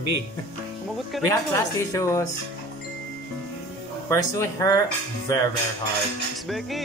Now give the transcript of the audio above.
B. We have trust issues. Pursue her very, very hard. Miss Becky!